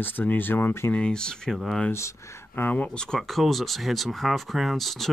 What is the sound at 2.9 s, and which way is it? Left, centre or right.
Speech, centre.